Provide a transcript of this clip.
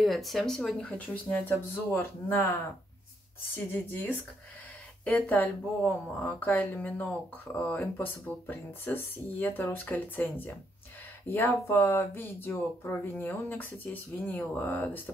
Привет всем! Сегодня хочу снять обзор на CD-диск. Это альбом Кайли Миноуг Impossible Princess, и это русская лицензия. Я в видео про винил, у меня, кстати, есть винил.